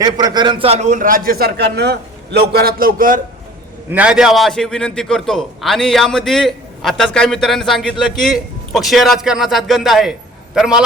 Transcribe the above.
हे प्रकरण चालवून राज्य सरकारनं लवकरात लवकर न्याय द्यावा अशी विनंती करतो. आणि यामध्ये आताच काही मित्रांनी सांगितलं की पक्षीय राजकारणाचा गंध आहे, तर मला.